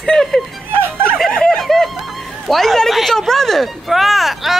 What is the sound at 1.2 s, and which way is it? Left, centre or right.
Snicker, centre.